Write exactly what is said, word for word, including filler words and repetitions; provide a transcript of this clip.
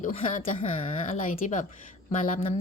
ว่าจะหาอะไรที่แบบมารับน้ำ